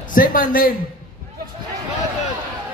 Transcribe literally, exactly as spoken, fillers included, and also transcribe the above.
Say my name.